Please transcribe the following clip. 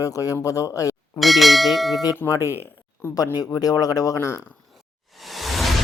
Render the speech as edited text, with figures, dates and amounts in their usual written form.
ಎಂಬುದು ವಿಡಿಯೋ ಇದೆ, ವಿಸಿಟ್ ಮಾಡಿ. ಬನ್ನಿ, ವಿಡಿಯೋ ಒಳಗಡೆ ಹೋಗೋಣ.